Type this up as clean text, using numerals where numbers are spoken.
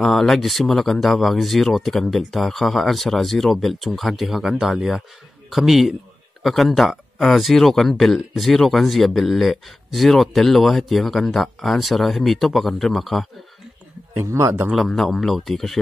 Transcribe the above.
Like decimal a kan dah avangin 0 te kan belh ta kha kha answer ah 0 belh chung khan tikhan kan dah leh a. Khami a kan dah 0 kan belh, 0 kan ziah belh leh 0 tel lo a hetiang a kan dah answer a hemi tawp a kan rem a kha engmah danglamna awm lo tih ka hriat.